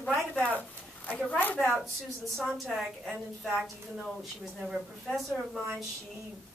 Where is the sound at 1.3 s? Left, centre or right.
Left.